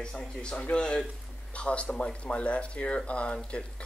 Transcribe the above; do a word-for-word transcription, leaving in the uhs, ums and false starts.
Thank you. So I'm going to pass the mic to my left here and get